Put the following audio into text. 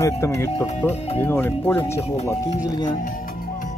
17 ming yurib turibdi. Linoleum полик, чехол lar kiygizilgan.